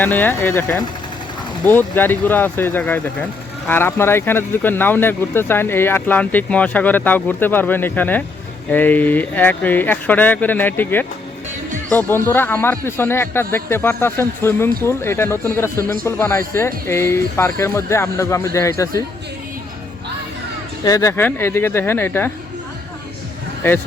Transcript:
এই দেখেন বহুত গাড়ি ঘোড়া আছে এই জায়গায় দেখেন। আর আপনারা এখানে যদি কেউ নাও নিয়ে ঘুরতে চান এই আটলান্টিক মহাসাগরে, তাও ঘুরতে পারবেন। এখানে এই 100 টাকা করে নেয় টিকিট। তো বন্ধুরা, আমার পিছনে একটা দেখতে পারতাছেন সুইমিং পুল, এটা নতুন করে সুইমিং পুল বানাইছে এই পার্কের মধ্যে, আপনাকে আমি দেখাইতাছি। এই দেখেন, এইদিকে দেখেন, এটা এই।